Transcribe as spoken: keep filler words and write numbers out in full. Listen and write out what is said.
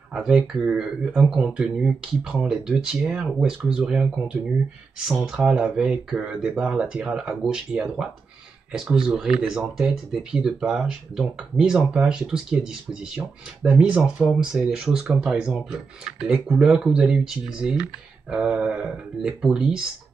avec euh, un contenu qui prend les deux tiers, ou est-ce que vous aurez un contenu central avec euh, des barres latérales à gauche et à droite? Est-ce que vous aurez des entêtes, des pieds de page? Donc, mise en page, c'est tout ce qui est disposition. La mise en forme, c'est des choses comme par exemple les couleurs que vous allez utiliser, euh, les polices.